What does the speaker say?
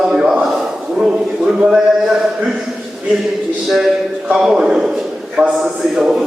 Ama bunu uygulayacak güç bir işte kamuoyu baskısıyla olur.